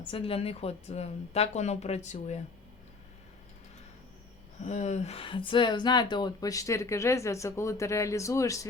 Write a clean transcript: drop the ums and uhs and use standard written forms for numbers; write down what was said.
Це для них от так воно працює. Це, знаєте, от по четвірки жезлів, це коли ти реалізуєш.